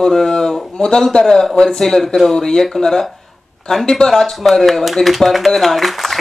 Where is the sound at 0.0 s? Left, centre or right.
Centre.